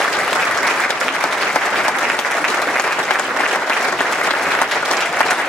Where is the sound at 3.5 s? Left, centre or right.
Left.